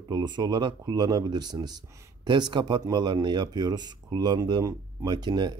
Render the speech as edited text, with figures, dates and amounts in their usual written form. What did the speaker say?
Dolusu olarak kullanabilirsiniz. Test kapatmalarını yapıyoruz. Kullandığım makine.